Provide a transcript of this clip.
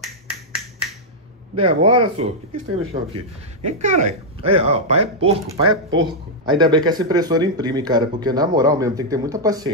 Demora, só. O que que isso tem no chão aqui? Hein, caralho? Aí, ó, pai é porco, pai é porco. Ainda bem que essa impressora imprime, cara, porque na moral mesmo, tem que ter muita paciência.